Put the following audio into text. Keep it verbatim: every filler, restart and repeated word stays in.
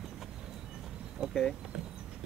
Okay.